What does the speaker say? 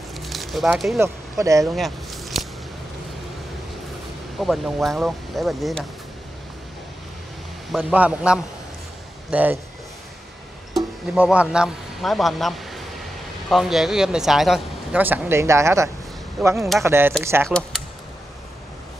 13 kg luôn, có đề luôn nha. Có bình đồng hoàng luôn, để bình gì nè. Bình bảo hành 1 năm, đề đi mua bảo hành năm, máy bảo hành năm. Con về cái game này xài thôi, có sẵn điện đài hết rồi. Cứ bắn công tắc là đề tự sạc luôn.